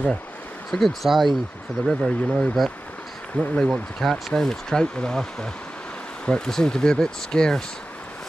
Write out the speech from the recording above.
It's a good sign for the river, you know, but I'm not really wanting to catch them. It's trout we're after, but they seem to be a bit scarce.